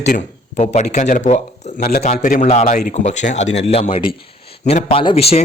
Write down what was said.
ഇപ്പോൾ പഠിക്കാൻ ചിലപ്പോൾ നല്ല താല്പര്യമുള്ള ആളായിരിക്കും, പക്ഷേ അതിനെല്ലാം മടി. ഇങ്ങനെ പല വിഷയങ്ങളും.